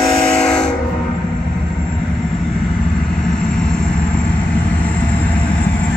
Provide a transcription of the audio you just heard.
(no speech)